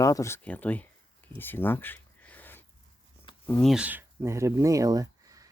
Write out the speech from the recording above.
Імператорський, а той якийсь інакший. Ніж не грибний, але.